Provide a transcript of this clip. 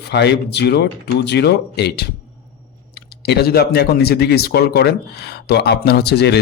50208। এটা যদি আপনি এখন নিচের দিকে স্ক্রল করেন তো আপনার হচ্ছে যে